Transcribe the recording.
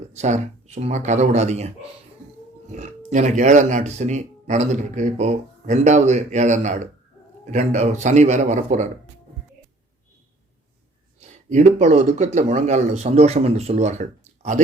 Sir சும்மா கதை விடாதீங்க, எனக்கு ஏழாம் நாட்டு சனி நடந்துகிட்ருக்கு. இப்போது ரெண்டாவது ஏழாம் நாடு, ரெண்டு சனி வேறு வரப்போகிறாரு. இடுப்பளவு துக்கத்தில் முழங்கால சந்தோஷம் என்று சொல்வார்கள். அதே.